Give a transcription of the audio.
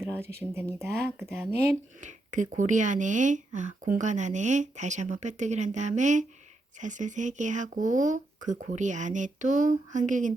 주시면 됩니다. 그 다음에 그 고리 안에, 공간 안에 다시 한번 빼뜨기를 한 다음에 사슬 3개 하고 그 고리 안에 또 한길긴.